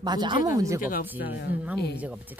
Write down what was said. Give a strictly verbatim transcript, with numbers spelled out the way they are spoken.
맞아. 아무 문제가 문제가, 문제가 없지. 없어요. 예. 음, 아무 문제가 없지.